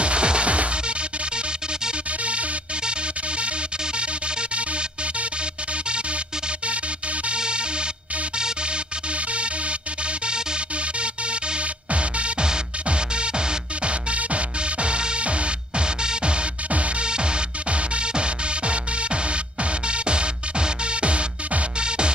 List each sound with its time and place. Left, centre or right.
0.0 s music: right
7.3 s music: right
9.3 s music: right
11.9 s music: right